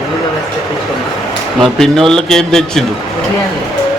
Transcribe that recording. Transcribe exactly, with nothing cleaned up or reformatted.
మరి పిన్ని వాళ్ళకి ఏం తెచ్చిండ్రు? బిర్యానీ.